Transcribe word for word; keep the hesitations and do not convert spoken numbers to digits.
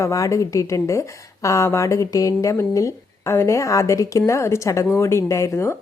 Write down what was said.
Award കിട്ടിയിട്ടുണ്ട്. ആ award കിട്ടിയതിന്റെ മുന്നിൽ അവനെ ആദരിക്കുന്ന ഒരു ചടങ്ങ് കൂടി ഉണ്ടായിരുന്നു.